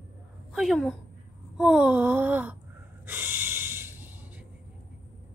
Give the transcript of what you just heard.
Ayaw mo. Oh. Shh.